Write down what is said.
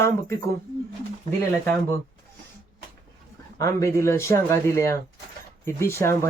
आंब पिकू दिलेला ते आंब, आंबे दिलं, शेंगा दिल्या, ते दिशा आंबा.